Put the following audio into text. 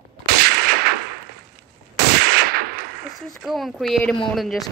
Let's just go and create a mode and just